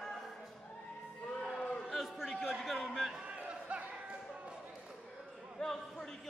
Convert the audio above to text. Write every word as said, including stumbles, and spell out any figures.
That was pretty good, you gotta admit. That was pretty good.